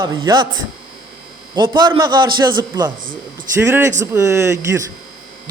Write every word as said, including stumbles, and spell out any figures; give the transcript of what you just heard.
Abi yat. Koparma, karşıya zıpla. Z- Çevirerek zıp, e, gir.